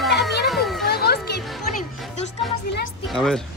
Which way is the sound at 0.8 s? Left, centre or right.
Left.